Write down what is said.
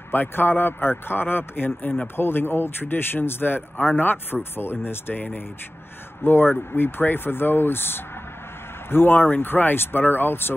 Are caught up in upholding old traditions that are not fruitful in this day and age. Lord, we pray for those who are in Christ but are also